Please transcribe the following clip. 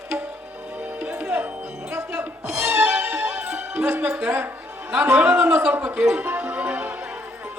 Inspector, ನಾನು ಹೇಳೋದನ್ನ ಸ್ವಲ್ಪ ಕೇಳಿ.